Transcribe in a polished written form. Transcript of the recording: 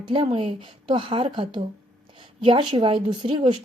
म्हटल्यामुळे तो हार खातो. याशिवाय दुसरी गोष्ट.